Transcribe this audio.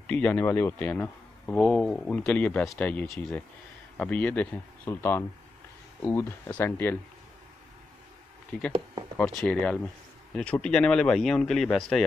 छुट्टी जाने वाले होते हैं ना, वो उनके लिए बेस्ट है ये चीज़ें। अभी ये देखें सुल्तान ऊद एसेंटियल, ठीक है, और 6 रियाल में। जो छुट्टी जाने वाले भाई हैं उनके लिए बेस्ट है।